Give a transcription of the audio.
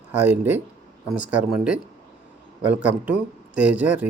Hi అండి, నమస్కారం అండి. Welcome to Teja.